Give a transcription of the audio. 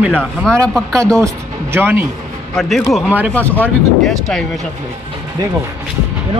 मिला हमारा पक्का दोस्त जॉनी। और देखो हमारे पास और भी कुछ गेस्ट आए हुए हैं साथ में। देखो।